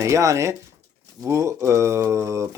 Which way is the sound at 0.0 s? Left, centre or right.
Right.